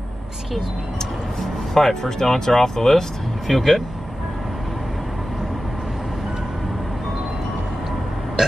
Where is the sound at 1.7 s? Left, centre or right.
Centre.